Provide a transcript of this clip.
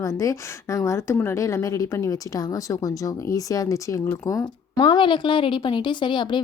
வந்து நாங்கள் வரத்துக்கு முன்னாடியே எல்லாமே ரெடி பண்ணி வச்சுட்டாங்க. ஸோ கொஞ்சம் ஈஸியாக இருந்துச்சு எங்களுக்கும். மாவிளக்கெலாம் ரெடி பண்ணிவிட்டு சரி அப்படியே.